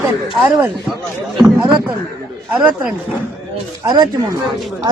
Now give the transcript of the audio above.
60, 61, 62, 63.